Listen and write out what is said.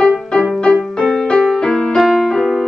(no speech)